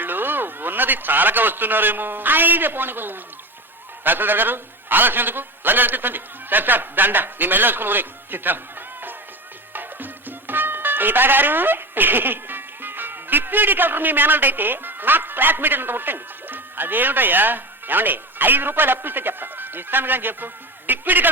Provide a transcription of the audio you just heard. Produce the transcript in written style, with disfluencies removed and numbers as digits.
వాళ్ళు ఉన్నది చాలక వస్తున్నారేమో. అయితే పోనీ. తహసీల్దార్ గారు, ఆలస్యం ఎందుకు? లంగా తెచ్చండి. సార్ సార్, దండ. నీ మెల్ల వేసుకుని ఊరే. చిత్తం. సీతా గారు, డిప్యూటీ కలెక్టర్ మీ మేనల్డ్ అయితే నా క్లాస్మేట్ అంత ఉంటండి. అదేమిటయ్యా? ఏమండి, 5 రూపాయలు అప్పిస్తే చెప్తా. ఇస్తాను కానీ చెప్పు. డిప్యూటీ.